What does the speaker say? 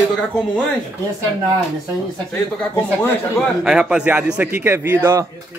Tocar como um anjo? Esse é nine, isso aqui. Você ia tocar como um anjo agora? Aí, rapaziada, isso aqui que é vida, ó.